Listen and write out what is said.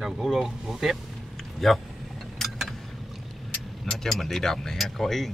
Rồi ngủ luôn, ngủ tiếp. Vô. Nó cho mình đi đồng này ha, có ý.